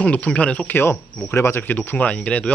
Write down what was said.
높은 편에 속해요. 뭐 그래봤자 그렇게 높은 건 아니긴 해도요.